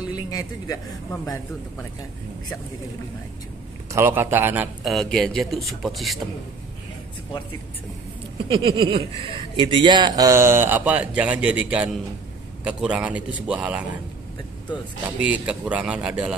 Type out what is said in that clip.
Sekelilingnya itu juga membantu untuk mereka bisa menjadi lebih maju. Kalau kata anak gadget tuh support system. Support system. Intinya apa? Jangan jadikan kekurangan itu sebuah halangan. Betul sekali. Tapi kekurangan adalah